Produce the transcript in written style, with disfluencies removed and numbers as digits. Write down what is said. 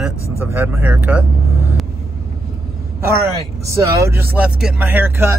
Since I've had my hair cut. All right, so just left getting my hair cut.